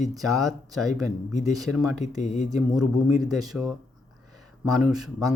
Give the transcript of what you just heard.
যা চাইবেন বিদেশের মাটিতে, এই যে মরুভূমির দেশও মানুষ।